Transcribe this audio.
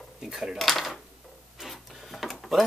and cut it off. Well,